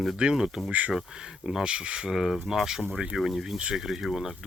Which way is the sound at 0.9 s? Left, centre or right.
Centre.